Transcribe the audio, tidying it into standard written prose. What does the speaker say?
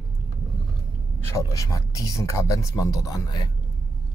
Schaut euch mal diesen Kavenzmann dort an, ey.